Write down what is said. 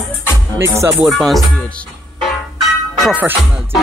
Mixer board on stage. Professional thing.